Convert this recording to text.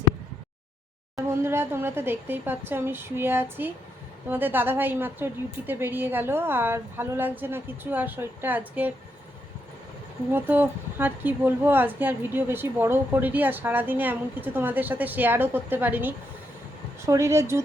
বন্ধুরা, তোমরা তো দেখতেই পাচ্ছ আমি শুয়ে আছি। তোমাদের দাদাভাই এইমাত্র ডিউটিতে বেরিয়ে গেল। আর ভালো লাগছে না কিছু, আর শরীরটা আজকের মতো আর কি বলবো, আজকে আর ভিডিও বেশি বড়ও করিনি, আর সারাদিনে এমন কিছু তোমাদের সাথে শেয়ারও করতে পারিনি। শরীরের জুতো।